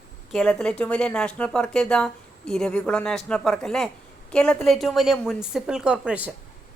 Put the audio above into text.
കേരളത്തിലെ ഏറ്റവും വലിയ നാഷണൽ പാർക്ക് ഏതാ? ഇരവികുളം നാഷണൽ പാർക്ക് അല്ലേ? കേരളത്തിലെ ഏറ്റവും വലിയ മുനിസിപ്പൽ കോർപ്പറേഷൻ?